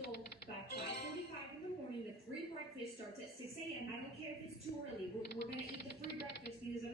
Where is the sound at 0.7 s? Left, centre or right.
Left.